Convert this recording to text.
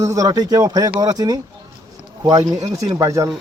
Jora tei kebo phaiya oro chini Khowai ni, chini Baijal.